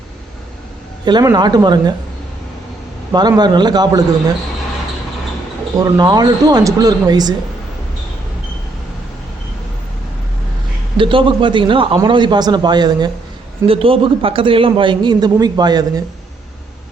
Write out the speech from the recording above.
எல்லாமே நாட்டு மரங்க. மரம் பாருங்க, நல்லா காப்பு இருக்குதுங்க. ஒரு 4 to 5க்குள்ளே இருக்கும் வயசு. இந்த தோப்புக்கு பார்த்தீங்கன்னா அமராவதி பாசனம் பாயாதுங்க. இந்த தோப்புக்கு பக்கத்துல எல்லாம் பாயுங்க, இந்த பூமிக்கு பாயாதுங்க.